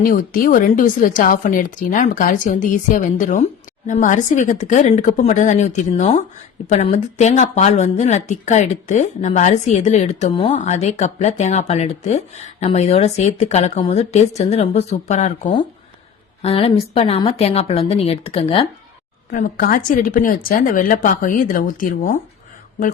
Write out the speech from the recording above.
தண்ணி ஊற்றி ஒரு 2 விசில் வச்சு ஆஃப் பண்ணி எடுத்துட்டீங்கன்னா நமக்கு அரிசி வந்து ஈஸியாக வெந்துடும். நம்ம அரிசி வேகத்துக்கு 2 கப்பு மட்டும் தண்ணி ஊற்றிருந்தோம். இப்போ நம்ம வந்து தேங்காய் பால் வந்து நல்லா திக்காக எடுத்து நம்ம அரிசி எதில் எடுத்தோமோ அதே கப்பில் தேங்காய் பால் எடுத்து நம்ம இதோட சேர்த்து கலக்கும் போது டேஸ்ட் வந்து ரொம்ப சூப்பராக இருக்கும். அதனால் மிஸ் பண்ணாமல் தேங்காய் பால் வந்து நீங்கள் எடுத்துக்கோங்க. இப்போ நம்ம காய்ச்சி ரெடி பண்ணி வச்ச அந்த வெள்ளைப்பாகையும் இதில் ஊற்றிடுவோம். உங்களுக்கு.